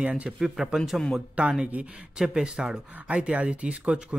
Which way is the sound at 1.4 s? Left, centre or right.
Centre.